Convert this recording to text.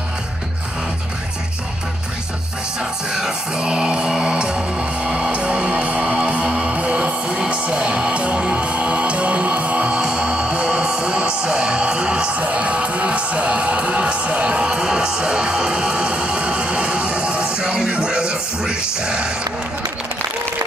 The mighty trumpet brings the freaks out to the floor. Tell me where the freaks at. Tell me where the freaks at. Freaks at, freaks at, freaks at, freaks at. Tell me where the freaks at.